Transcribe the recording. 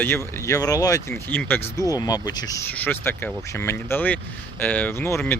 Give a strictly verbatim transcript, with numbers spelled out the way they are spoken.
Єв- Євролайтінг, Impex Duo, мабуть, чи щось таке, в общем, мені дали. Е, В нормі.